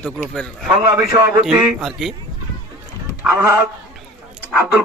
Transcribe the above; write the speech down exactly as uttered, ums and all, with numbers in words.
গ্রুপের সংগ্রামী সভাপতি আর কি। আলহাজ আব্দুল।